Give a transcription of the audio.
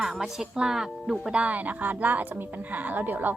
างมาเช็ครากดูก็ได้นะคะ รากอาจจะมีปัญหาแล้วเดี๋ยวเรา